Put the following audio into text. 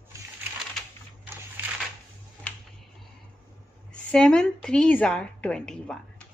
7 threes are 21.